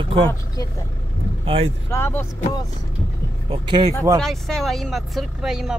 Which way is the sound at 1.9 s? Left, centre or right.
Centre.